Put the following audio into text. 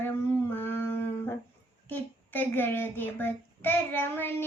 ತಿತ್ತಗಳದೆ ಭಕ್ತರ ಮನೆ.